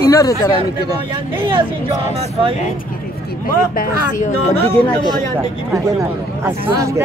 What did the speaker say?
اینا رو دارن می‌گیرن. نماینده از اینجا آمد پایین، ما دیگه نگرفتن، دیگه نه، از.